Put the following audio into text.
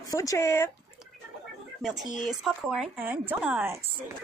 Food trip! Milk teas, popcorn, and donuts.